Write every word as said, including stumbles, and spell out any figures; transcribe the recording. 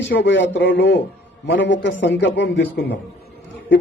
శోభయాత్రలో మనం ఒక సంకల్పం తీసుకుందాం.